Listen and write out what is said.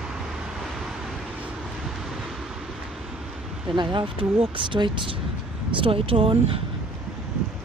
Then I have to walk straight on.